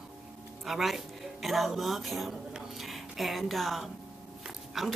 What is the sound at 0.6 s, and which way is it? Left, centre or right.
Speech, centre.